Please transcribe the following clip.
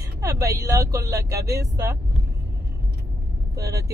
A bailar con la cabeza para.